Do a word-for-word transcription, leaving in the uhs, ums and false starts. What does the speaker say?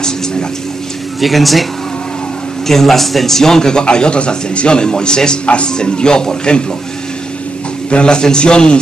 Es negativo. Fíjense que en la ascensión, que hay otras ascensiones, Moisés ascendió, por ejemplo, pero en la ascensión.